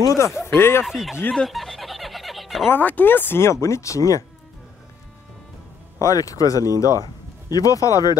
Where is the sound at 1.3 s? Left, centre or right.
Centre.